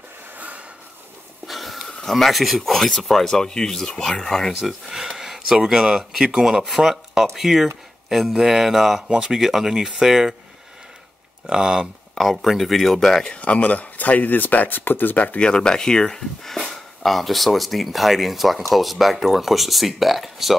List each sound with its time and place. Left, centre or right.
0.4 s snort: right
1.5 s a sound: centre
1.9 s speech: centre
4.6 s speech: centre
11.4 s speech: centre
12.2 s speech: centre
13.4 s speech: left
15.4 s speech: centre